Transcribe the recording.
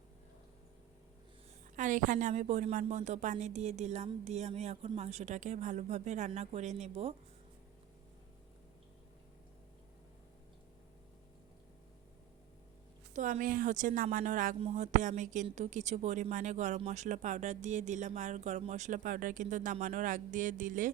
আর এখানে আমি পরিমাণ মতো পানি দিয়ে দিলাম। দিয়ে আমি এখন মাংসটাকে ভালোভাবে রান্না করে নেব। তো আমি হচ্ছে নামানোর আগ মুহূর্তে আমি কিন্তু কিছু পরিমাণে গরম মশলা পাউডার দিয়ে দিলাম। আর গরম মশলা পাউডার কিন্তু নামানোর আগ দিয়ে দিলে